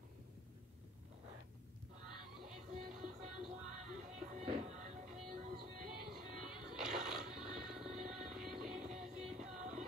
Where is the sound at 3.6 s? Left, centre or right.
Right.